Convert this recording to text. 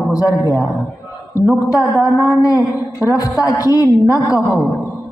गुजर गया। नुक्ता दाना ने रफ्ता की न कहो।